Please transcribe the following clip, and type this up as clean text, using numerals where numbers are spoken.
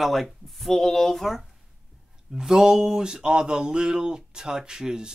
Like fall over. Those are the little touches.